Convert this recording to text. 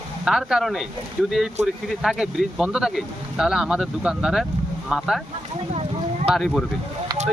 তার কারণে যদি এই পরিস্থিতি থাকে, ব্রিজ বন্ধ থাকে, তাহলে আমাদের দোকানদারের মাথায় বাড়ি পড়বে। তো।